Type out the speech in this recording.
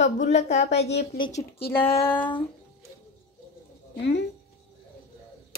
बाबूला का पाहिजे आपल्या चुटकीला? हम्म?